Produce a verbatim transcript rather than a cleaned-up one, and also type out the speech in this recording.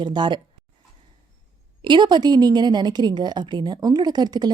இருந்தாரு. இதை பத்தி நீங்க என்ன நினைக்கிறீங்க அப்படின்னு உங்களோட கருத்துக்களை.